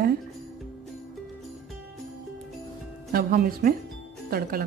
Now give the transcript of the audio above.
अब हम इसमें तड़का लगा।